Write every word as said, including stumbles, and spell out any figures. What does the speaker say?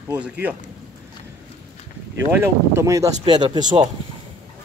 Esposa aqui, ó. E olha o tamanho das pedras, pessoal.